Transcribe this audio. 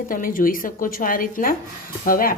તમે જોઈ શકો છો આ રીતના. હવે.